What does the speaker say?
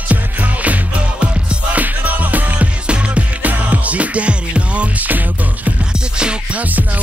Check how we blow up the spot and all the honeys wanna be down. G Daddy long stroke, try not to choke, puff slow.